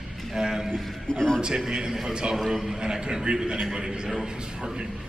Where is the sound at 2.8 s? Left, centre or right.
Centre.